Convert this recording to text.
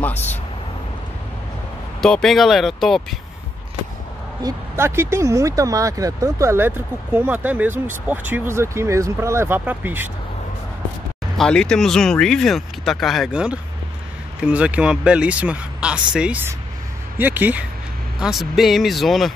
Massa. Top, hein, galera? Top. E aqui tem muita máquina, tanto elétrico como até mesmo esportivos aqui mesmo para levar para a pista. Ali temos um Rivian que está carregando. Temos aqui uma belíssima A6. E aqui as BM Zona.